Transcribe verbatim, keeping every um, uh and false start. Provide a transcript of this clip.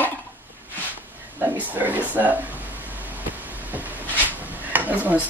Let me stir this up. I was gonna